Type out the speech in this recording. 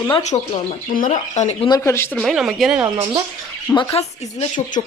Bunlar çok normal. Bunları karıştırmayın ama genel anlamda makas izine çok çok